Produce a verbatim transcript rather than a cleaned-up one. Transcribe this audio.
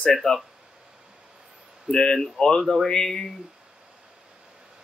Setup. Then all the way.